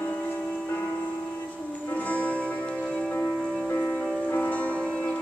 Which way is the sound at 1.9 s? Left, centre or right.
Left.